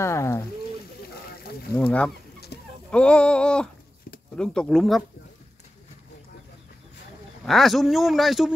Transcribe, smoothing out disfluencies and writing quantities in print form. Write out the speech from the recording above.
นู่นครับ โอ้ โอ้ โอ้ สะดุ้งตกหลุมครับ ซุ่มยุ่มหน่อย ซุ่ม